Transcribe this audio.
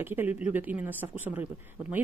Какие-то любят именно со вкусом рыбы. Вот мои.